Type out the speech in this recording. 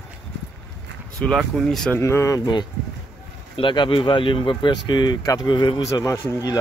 Sou lakou Nissan nan, bon, m ta kab evalye m wè prèske 80 pousan machin ki la.